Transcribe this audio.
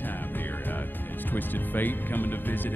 Time here. It's Twisted Fate coming to visit.